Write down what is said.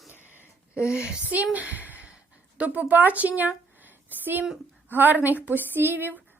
Всім до побачення, всім гарних посівів.